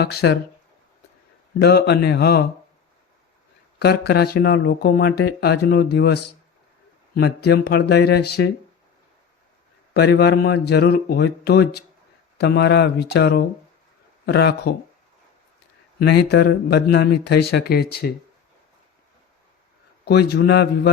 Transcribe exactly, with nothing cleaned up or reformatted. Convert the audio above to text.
અક્ષર ડ અને હ. કર્ક રાશિના લોકો માટે આજનો દિવસ મધ્યમ ફળદાયી રહેશે. પરિવારમાં જરૂર હોય તો જ તમારા વિચારો રાખો, નહીંતર બદનામી થઈ શકે છે. કોઈ જૂના વિવાદ.